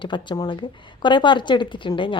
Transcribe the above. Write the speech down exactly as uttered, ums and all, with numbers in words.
പച്ചമുളക് കുറേ പറിച്ചെടുത്തിട്ടുണ്ട്.